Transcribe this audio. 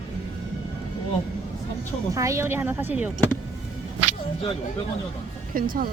와, 3,000원. 다이어리 하나 사시려고? 진지하게 500원이어도 안 사. 괜찮아.